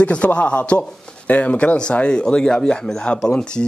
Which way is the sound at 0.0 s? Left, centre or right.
Left.